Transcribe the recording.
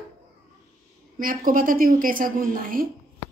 मैं आपको बताती हूँ कैसा गूंदना है।